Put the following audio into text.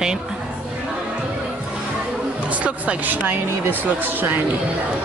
This looks like shiny. This looks shiny.